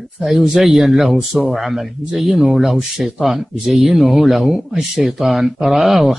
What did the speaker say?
فيزين له سوء عمله، يزينه له الشيطان، يزينه له الشيطان، فرآه.